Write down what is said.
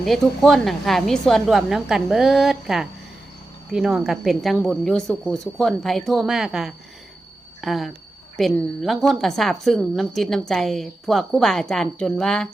ได้ทุกคนน่ะค่ะ มีส่วนร่วมนำกันเบิดค่ะ พี่น้องก็เป็นจั่งบุญอยู่สุผู้สุคน ไผโทรมาก็เป็นลางคนก็ซาบซึ้งน้ำจิตน้ำใจพวกครูบาอาจารย์จนว่า